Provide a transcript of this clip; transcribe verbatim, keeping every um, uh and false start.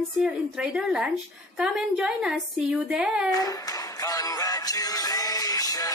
Here in Trader Lunch. Come and join us. See you there! Congratulations.